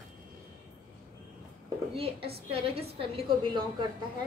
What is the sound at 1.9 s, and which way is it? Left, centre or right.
A woman's voice, right.